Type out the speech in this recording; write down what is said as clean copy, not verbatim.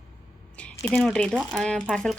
ಇದೆ ನೋಡ್ರಿ, ಇದು ಪಾರ್ಸಲ್.